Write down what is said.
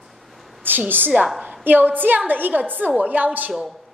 启示啊，有这样的一个自我要求。